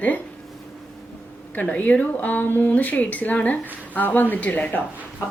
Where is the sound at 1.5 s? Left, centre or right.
Left.